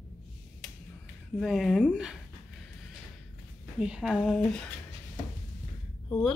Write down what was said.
Then we have a little